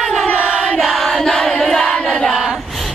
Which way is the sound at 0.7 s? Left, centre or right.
Centre.